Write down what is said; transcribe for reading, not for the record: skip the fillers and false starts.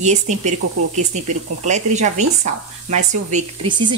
E esse tempero que eu coloquei, esse tempero completo, ele já vem sal. Mas se eu ver que precisa